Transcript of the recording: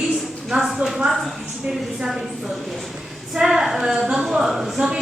На 120,4%. Це дало завищення.